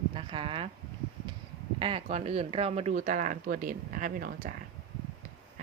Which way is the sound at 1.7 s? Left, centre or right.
Right.